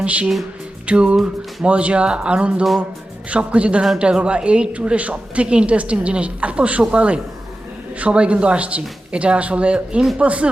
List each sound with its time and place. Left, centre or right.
0.0 s speech: right
0.9 s music: right
1.6 s a woman's voice: right